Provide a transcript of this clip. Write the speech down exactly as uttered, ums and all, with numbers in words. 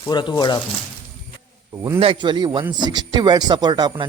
ಪೂರ ತೂವೊಡಾಪುಂಡು. ಒಂದು actually one sixty watt support ಆಪುನ.